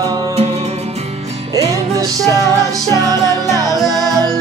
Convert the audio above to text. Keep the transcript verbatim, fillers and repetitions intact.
In the sha sha la la la.